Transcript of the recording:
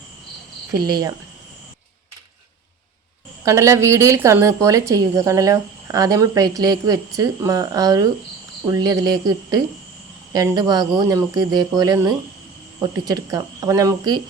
Fill ചെയ്യാം. കണ്ടല്ലോ, വീഡിയോയിൽ കാണുന്നത് പോലെ ചെയ്യുക. കണ്ടല്ലോ, ആദ്യം നമ്മൾ പ്ലേറ്റിലേക്ക് വെച്ച് ആ ഒരു ഉള്ളി അതിലേക്ക് ഇട്ട് രണ്ട് ഭാഗവും നമുക്ക് ഇതേപോലെ ഒന്ന് ഒട്ടിച്ചെടുക്കാം. അപ്പോൾ നമുക്ക്